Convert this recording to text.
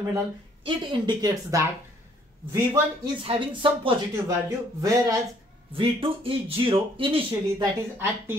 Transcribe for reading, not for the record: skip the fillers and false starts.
Terminal, it indicates that V1 is having some positive value, whereas V2 is 0 initially, that is at t.